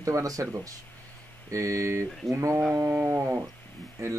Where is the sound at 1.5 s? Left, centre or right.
Right.